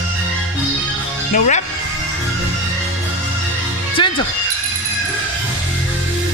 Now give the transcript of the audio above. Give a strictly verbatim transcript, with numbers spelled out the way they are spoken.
No rep. twintig.